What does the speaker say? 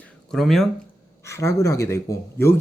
그러면 하락을 하게 되고.